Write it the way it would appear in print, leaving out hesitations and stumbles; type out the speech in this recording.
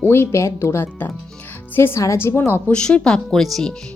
ওই ব্যাধ দুরাত্মা, সে সারা জীবন অবশ্যই পাপ করেছে।